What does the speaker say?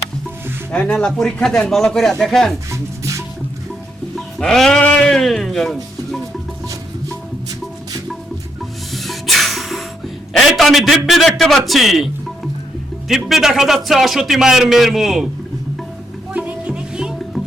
এই নালা পরীক্ষা দেন ভালো করে দেখেন। এই তো আমি দিব্যি দেখতে পাচ্ছি, দিব্যি দেখা যাচ্ছে অসতী মায়ের মেয়ের মুখ। কই দেখি দেখি।